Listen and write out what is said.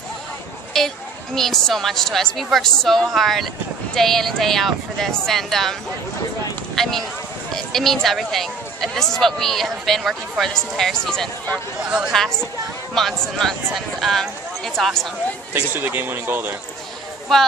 It means so much to us. We've worked so hard day in and day out for this, and I mean, it means everything. This is what we have been working for this entire season, for the past months and months, and it's awesome. Take us through the game-winning goal there. Well,